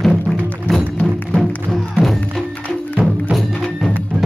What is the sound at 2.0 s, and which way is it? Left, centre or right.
Music, right.